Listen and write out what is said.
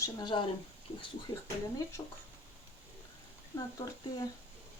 Ще нажаримо таких сухих паляничок на торти.